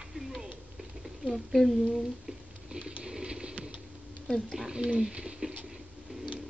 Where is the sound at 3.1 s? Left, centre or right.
Centre.